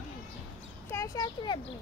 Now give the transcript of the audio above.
Și așa trebuie.